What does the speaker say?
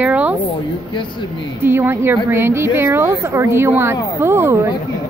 Barrels? Oh, you're kissing me. Do you want your brandy barrels or do you want food?